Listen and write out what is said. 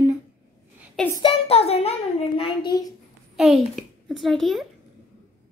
It's 10,998. It's right here.